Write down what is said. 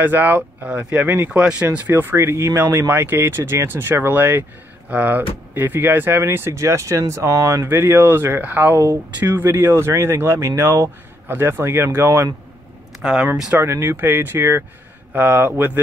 Guys out. If you have any questions, feel free to email me, Mike H at Jansen Chevrolet. If you guys have any suggestions on videos or how-to videos or anything, let me know. I'll definitely get them going. I'm going to be starting a new page here with